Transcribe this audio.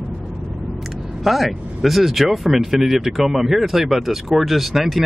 Hi, this is Joe from Infiniti of Tacoma. I'm here to tell you about this gorgeous